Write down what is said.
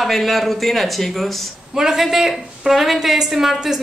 Ven la rutina, chicos. Bueno, gente, probablemente este martes.